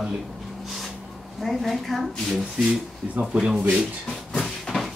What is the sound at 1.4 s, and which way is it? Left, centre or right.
Speech, centre.